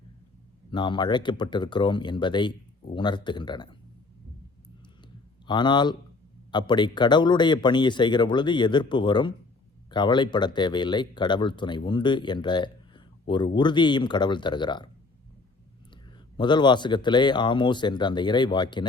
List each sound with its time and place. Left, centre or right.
0.7 s speech: centre
5.5 s speech: centre
16.4 s speech: centre